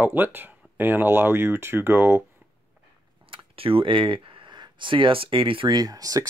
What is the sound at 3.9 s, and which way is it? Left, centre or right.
Speech, right.